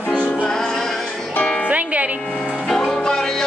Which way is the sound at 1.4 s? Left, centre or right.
Left.